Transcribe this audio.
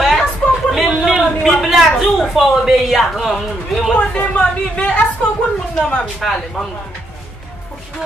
Èske w konn moun nan manmi? Men menm Bib la di w fò w obeyi a granmoun. M konnen manmi, men èske w konn moun nan manmi? Talè, ban m di w. Pou ki.